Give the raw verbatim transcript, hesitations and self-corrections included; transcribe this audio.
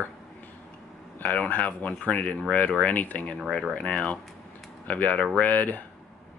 I don't have one printed in red or anything in red right now. I've got a red.